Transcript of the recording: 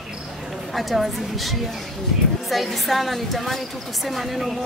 Atawazidishia zaidi sana. Nitamani tu kusema neno.